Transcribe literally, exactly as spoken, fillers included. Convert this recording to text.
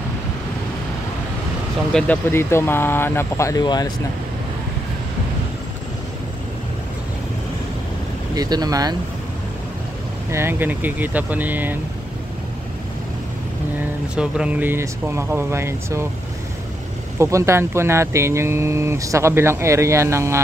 So ang ganda po dito, ma napakaaliwalas na. Dito naman, ayan, nakikita po niyo yan. Ayan, sobrang linis po mga kababayan. So pupuntahan po natin yung sa kabilang area ng